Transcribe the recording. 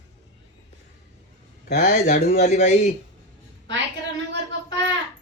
काय झाडून वाली बाई? बाय करा ना वर पप्पा.